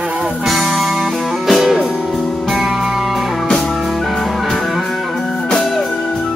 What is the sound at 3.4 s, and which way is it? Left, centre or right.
Music, centre.